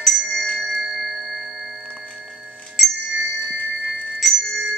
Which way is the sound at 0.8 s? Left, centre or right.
Centre.